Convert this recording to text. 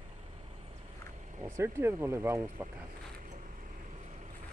Com certeza vou levar uns pra casa.